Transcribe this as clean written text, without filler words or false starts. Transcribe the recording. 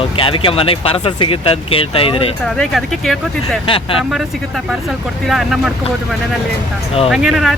Okay, ಅದಕ್ಕೆ ಮನೆಗೆ parcel ಸಿಗುತ್ತಾ ಅಂತ ಕೇಳ್ತಾ ಇದ್ರಿ. ಹೌದು ಸರ್, ಅದಕ್ಕೆ ಕೇಳ್ಕೊತಿದ್ದೆ, ಸಾಂಬಾರು ಸಿಗುತ್ತಾ, ಪಾರ್ಸಲ್ ಕೊಡ್ತೀರಾ, ಅನ್ನ ಮಾಡ್ಕೋಬೋದು ಮನೆಯಲ್ಲಿ ಅಂತ. ಹಂಗೇನಾರ.